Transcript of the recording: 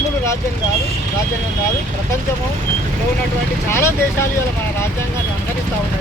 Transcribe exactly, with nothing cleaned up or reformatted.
రాజ్యం కాదు, రాజ్యాంగం కాదు. ప్రపంచములో ఉన్నటువంటి చాలా దేశాలు ఇవాళ మన రాజ్యాంగాన్ని అనుసరిస్తూ ఉన్నాయి.